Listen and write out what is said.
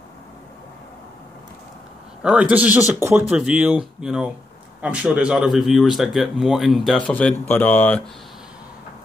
All right, this is just a quick review. You know, I'm sure there's other reviewers that get more in depth of it, but.